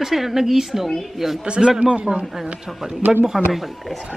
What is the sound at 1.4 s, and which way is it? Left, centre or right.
Speech, right.